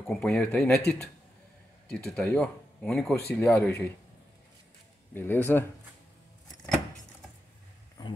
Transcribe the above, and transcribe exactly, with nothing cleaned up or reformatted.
O companheiro tá aí, né, Tito? Tito tá aí, ó. O único auxiliar hoje aí. Beleza? Vamos.